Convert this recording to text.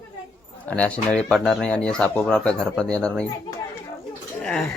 आणि असे नळे पडणार नाही आणि या साप आपल्या घरापर्यंत येणार नाही.